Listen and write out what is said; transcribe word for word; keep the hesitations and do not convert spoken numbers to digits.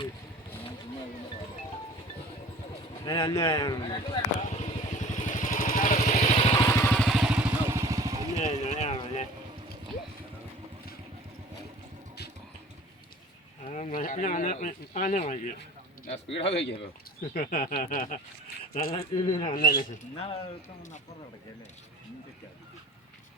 ഞാൻ സ്പീഡാ നോക്കിയപ്പോ. ഇന്നാളെ അപ്പുറം കിടക്കല്ലേ?